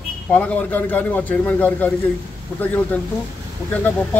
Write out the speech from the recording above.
పాలక వర్గానికి కానీ మా చైర్మన్ గారికి కానీ కృతజ్ఞతలు తెలుపుతూ, ముఖ్యంగా బొప్ప.